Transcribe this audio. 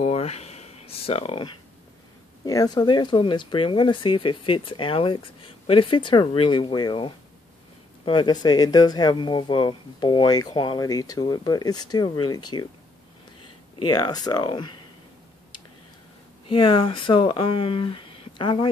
So yeah, so there's little Miss Bree. I'm going to see if it fits Alex, but it fits her really well. But like I say, it does have more of a boy quality to it, but it's still really cute. Yeah, so I like.